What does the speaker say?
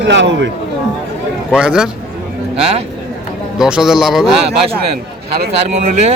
লাভ হবে। কয় হাজার? হ্যাঁ। 10,000 লাভ হবে। হ্যাঁ ভাই শুনেন, 4.5 মন হলে।